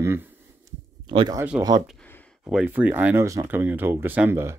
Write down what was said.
Like, I still hyped for Wave 3. I know it's not coming until December.